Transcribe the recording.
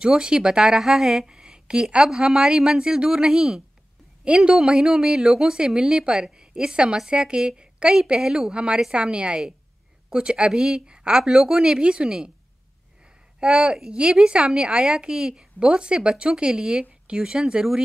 जोश ही बता रहा है कि अब हमारी मंजिल दूर नहीं। इन 2 महीनों में लोगों से मिलने पर इस समस्या के कई पहलू हमारे सामने आए। कुछ अभी आप लोगों ने भी सुने। ये भी सामने आया कि बहुत से बच्चों के लिए ट्यूशन ज़रूरी।